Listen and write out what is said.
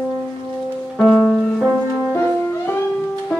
(no speech)